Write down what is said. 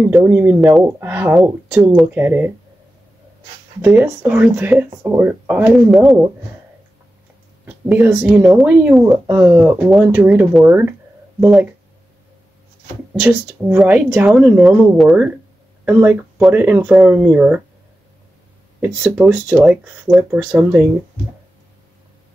Don't even know how to look at it. This or this or I don't know. Because you know when you want to read a word, but like just write down a normal word and like put it in front of a mirror. It's supposed to like flip or something.